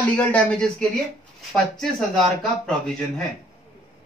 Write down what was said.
Legal damages के लिए 25,000 का प्रोविजन है।